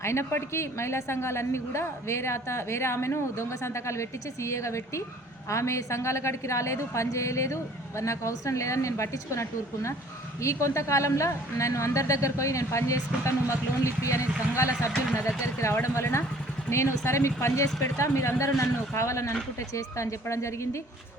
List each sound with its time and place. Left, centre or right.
0.0 s a woman's voice: left